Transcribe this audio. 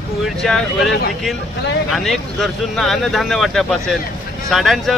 कोविडच्या वेळेस देखील अनेक गरजूंना अन्नधान्य वाटप असेल, साड्यांचं.